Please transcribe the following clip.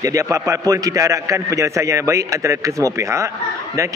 Jadi apa-apa pun kita harapkan penyelesaian yang baik antara kesemua pihak dan.